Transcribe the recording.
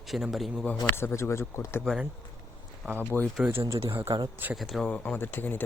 সেই নাম্বারে ইমো বা হোয়াটসঅ্যাপে যোগাযোগ করতে পারেন। বই প্রয়োজন যদি হয় কারো, সেক্ষেত্রেও আমাদের থেকে নিতে।